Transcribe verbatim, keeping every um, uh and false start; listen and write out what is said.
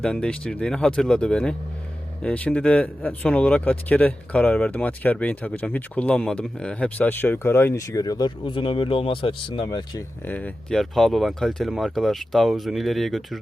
Değiştirdiğini hatırladı beni. E, şimdi de son olarak Atiker'e karar verdim. Atiker beyin takacağım. Hiç kullanmadım. E, hepsi aşağı yukarı aynı işi görüyorlar. Uzun ömürlü olması açısından belki e, diğer pahalı olan kaliteli markalar daha uzun ileriye götürdü.